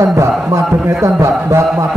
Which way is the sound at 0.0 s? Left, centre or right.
Right.